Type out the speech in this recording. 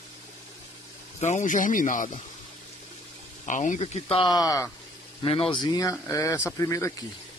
Tão germinada. A única que tá menorzinha é essa primeira aqui.